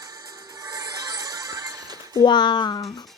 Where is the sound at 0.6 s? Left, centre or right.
Right.